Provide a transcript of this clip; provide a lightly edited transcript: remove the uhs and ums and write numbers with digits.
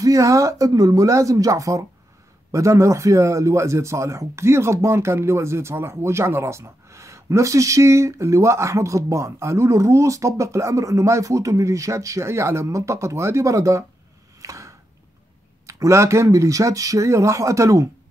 فيها ابنه الملازم جعفر بدل ما يروح فيها اللواء زيد صالح، وكثير غضبان كان اللواء زيد صالح ووجعنا راسنا. ونفس الشيء اللواء أحمد غضبان، قالوا له الروس طبق الأمر انه ما يفوتوا الميليشيات الشيعية على منطقة وادي بردى، ولكن الميليشيات الشيعية راحوا قتلوه.